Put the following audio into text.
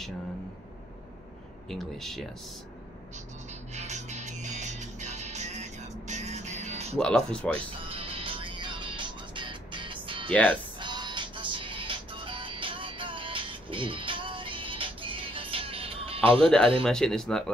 English, yes. Ooh, I love his voice. Yes. Ooh. Although the animation is not